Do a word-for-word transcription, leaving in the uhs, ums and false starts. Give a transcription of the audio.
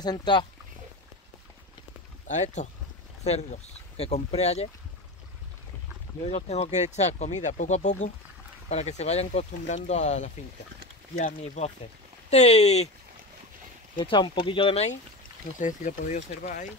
Presentar a estos cerdos que compré ayer. Yo los tengo que echar comida poco a poco para que se vayan acostumbrando a la finca y a mis voces. ¡Sí! Le he echado un poquillo de maíz, no sé si lo podéis observar ahí.